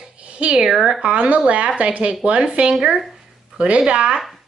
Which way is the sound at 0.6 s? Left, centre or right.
Centre.